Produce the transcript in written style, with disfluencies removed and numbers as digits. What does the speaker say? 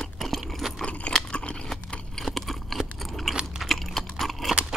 (no speech)